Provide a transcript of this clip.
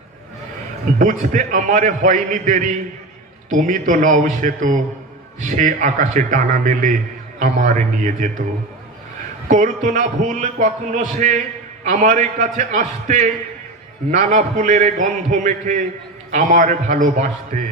বুঝতে আমার হয়নি দেরি, তুমি তো নও সে তো, সে আকাশে ডানা মেলে আমার নিয়ে যেত। করতো না ভুল কখনো সে আমার কাছে আসতে, নানা ফুলের গন্ধ মেখে আমার ভালোবাসতে।